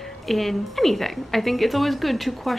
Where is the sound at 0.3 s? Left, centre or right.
Centre.